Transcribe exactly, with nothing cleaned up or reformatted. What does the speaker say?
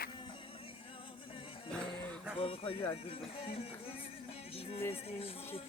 Balık. Bizim resmimizi çek.